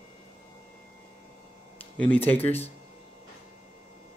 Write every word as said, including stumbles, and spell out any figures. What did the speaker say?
Any takers?